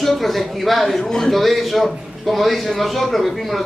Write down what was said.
Nosotros esquivar el bulto de eso, como dicen nosotros que fuimos los